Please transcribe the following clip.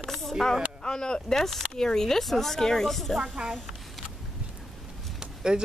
Yeah. I don't know. That's scary. There's some scary stuff. They